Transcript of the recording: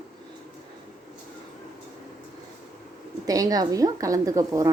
தேங்காவையும் கலந்துக்க போகிறோம்.